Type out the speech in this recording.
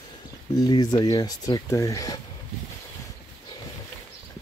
Lisa yesterday.